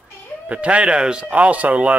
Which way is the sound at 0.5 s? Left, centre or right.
Right.